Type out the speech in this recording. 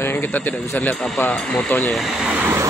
Yang kita tidak bisa lihat apa motonya ya.